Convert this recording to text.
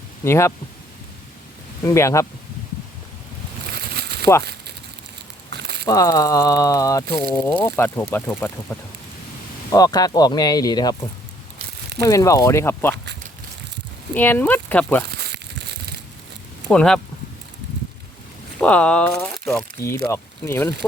นี่ครับ แมงแบงครับ ว้า ปะโถ ปะโถ ปะโถ ปะโถ ปะโถ ออกคักออกแน่อีหลีนะครับ ไม่เป็นเว้าเด้ครับ ว้า แม่นหมดครับ พุ่นครับ ป๊าด ดอกจีดอกนี่มัน